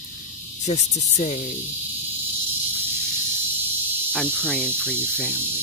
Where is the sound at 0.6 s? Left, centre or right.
Left.